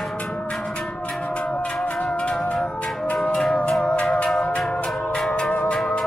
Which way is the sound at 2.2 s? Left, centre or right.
Centre.